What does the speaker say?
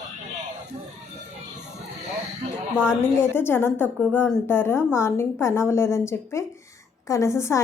Morning అయితే జనం తక్కువగా ఉంటారు. మార్నింగ్ పని అవ్వలేదని చెప్పి కనీసం.